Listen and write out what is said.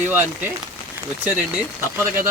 అంటే వచ్చానండి, తప్పదు కదా.